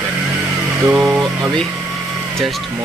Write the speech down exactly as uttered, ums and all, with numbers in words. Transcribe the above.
तो अभी जस्ट।